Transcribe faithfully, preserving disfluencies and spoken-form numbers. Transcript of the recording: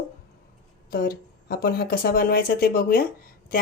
तर आपण हा कसा बनवायचा ते बघूया. त्या.